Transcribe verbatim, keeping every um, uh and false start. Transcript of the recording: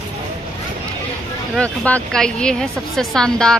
रखबाग का ये है सबसे शानदार।